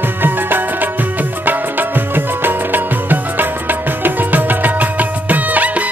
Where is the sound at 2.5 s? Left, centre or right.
Right.